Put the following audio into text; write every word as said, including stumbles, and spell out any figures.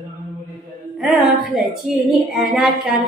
آه خلعتيني أنا كان.